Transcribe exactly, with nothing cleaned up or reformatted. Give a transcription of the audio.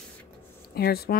Here's one.